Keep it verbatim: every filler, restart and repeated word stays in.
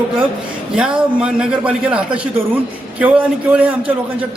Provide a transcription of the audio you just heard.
लोक ह्या म- नगरपालिकेला हाताशी धरून केवळ आणि केवळ हे आमच्या लोकांच्या.